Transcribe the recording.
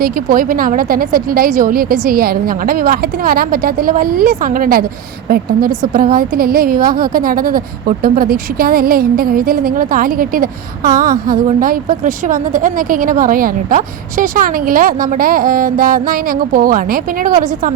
പോയി പിന്നെ അവിടെ തന്നെ സെറ്റിൽഡായി ജോലിയൊക്കെ ചെയ്യായിരുന്നു. ഞങ്ങളുടെ വിവാഹത്തിന് വരാൻ പറ്റാത്തതിൽ വലിയ സങ്കടം ഉണ്ടായിരുന്നു. പെട്ടെന്നൊരു സുപ്രഭാതത്തിലല്ലേ വിവാഹമൊക്കെ നടന്നത്, ഒട്ടും പ്രതീക്ഷിക്കാതെയല്ലേ എന്റെ കഴുത്തിൽ നിങ്ങൾ താലി കെട്ടിയത്. അതുകൊണ്ടാണ് ഇപ്പോൾ കൃഷി വന്നത് എന്നൊക്കെ ഇങ്ങനെ പറയാൻ കേട്ടോ. ശേഷമാണെങ്കിൽ നമ്മുടെ എന്താ നയന അങ്ങ് പോവുകയാണേ. പിന്നീട് കുറച്ച്